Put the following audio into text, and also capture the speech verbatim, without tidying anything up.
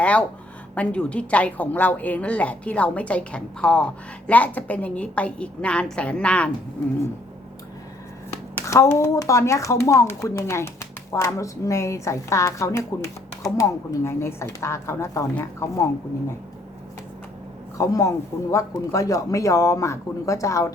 ว มันอยู่ที่ใจของเราเองนั่นแหละที่เราไม่ใจแข็งพอ และจะเป็นอย่างนี้ไปอีกนานแสนนาน อืม เขาตอนเนี้ยเขามองคุณยังไง ความรู้สึกในสายตาเขาเนี่ยคุณเขามองคุณยังไง ในสายตาเขานะตอนเนี้ยเขามองคุณยังไง เขามองคุณว่าคุณก็ยอมไม่ยอมอ่ะคุณก็จะเอา